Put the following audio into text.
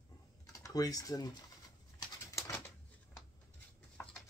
Queeston.